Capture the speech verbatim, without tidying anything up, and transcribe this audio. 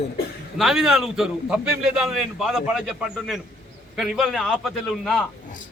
నా మీద అలుగుతారు, తప్పేం లేదా, నేను బాధపడ చెప్పంటు నేను. కానీ ఇవాళ నేను ఆపదలో ఉన్నా.